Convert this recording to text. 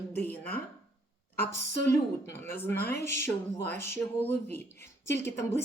Людина абсолютно не знає, що в вашій голові. Тільки там близько.